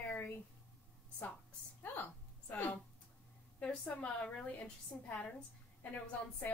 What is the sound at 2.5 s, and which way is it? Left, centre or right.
Speech, left.